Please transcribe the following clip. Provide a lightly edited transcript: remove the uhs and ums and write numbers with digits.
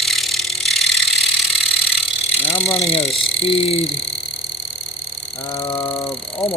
Now I'm running at a speed of almost